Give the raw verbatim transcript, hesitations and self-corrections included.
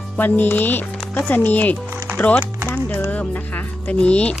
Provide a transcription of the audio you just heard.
วันนี้ก็จะมีรสดั้งเดิมนะคะ ตัวนี้